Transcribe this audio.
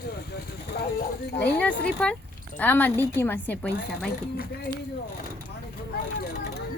લઈ લો શ્રીફળ. આમાં ડીકીમાં છે પૈસા બાકી.